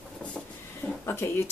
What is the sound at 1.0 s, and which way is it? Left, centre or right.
Speech, left.